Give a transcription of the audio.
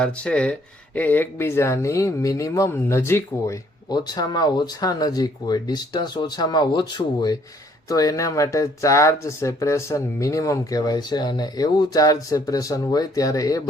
છે એ એકબીજાની મિનિમમ નજીક હોય, ઓછામાં ઓછા નજીક હોય, ડિસ્ટન્સ ઓછામાં ઓછું હોય, તો એના માટે charge separation minimum કહેવાય છે. અને એવું ચાર્જ સેપરેશન હોય ત્યારે એ.